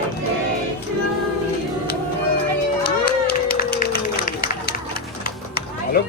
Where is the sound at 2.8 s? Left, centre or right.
Left.